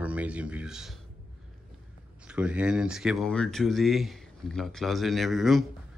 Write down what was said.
Amazing views. Let's go ahead and skip over to the closet in every room.